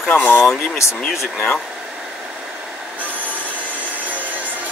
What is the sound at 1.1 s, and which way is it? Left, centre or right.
Speech, centre.